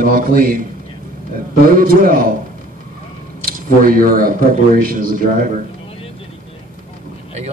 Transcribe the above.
All clean. That bodes well for your preparation as a driver.